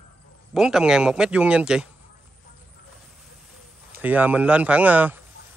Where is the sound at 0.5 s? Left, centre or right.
Centre.